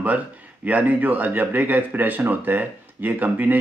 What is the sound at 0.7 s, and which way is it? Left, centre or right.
Speech, right.